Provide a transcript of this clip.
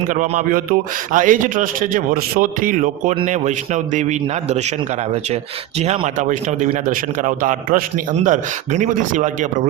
કરવામાં આવ્યું હતું. આ એ જ ટ્રસ્ટ છે જે વર્ષોથી લોકોને વૈષ્ણવ દેવીના દર્શન કરાવે છે. જી હા, માતા વૈષ્ણવ દેવીના દર્શન કરાવતા આ ટ્રસ્ટની અંદર ઘણી બધી સેવાકીય પ્રવૃત્તિ.